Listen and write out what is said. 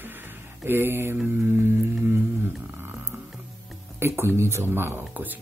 E quindi insomma così.